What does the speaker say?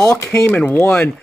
All came in one.